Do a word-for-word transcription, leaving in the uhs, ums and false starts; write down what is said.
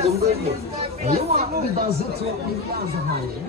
Mrefu. Elewa bidhaa zetu ni bidhaa za hali.